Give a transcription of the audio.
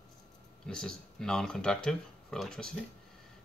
And this is non-conductive for electricity.